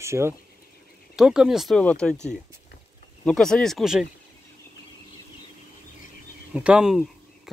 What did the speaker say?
Вообще, а? Только мне стоило отойти. Ну-ка, садись, кушай. Ну там.